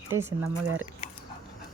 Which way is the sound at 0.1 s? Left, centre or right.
Centre.